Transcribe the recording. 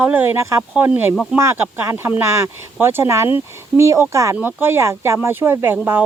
เลยนะคะพ่อเหนื่อยมากๆกับการทำนา เพราะฉะนั้นมีโอกาสมดก็อยากจะมาช่วยแบ่งเบา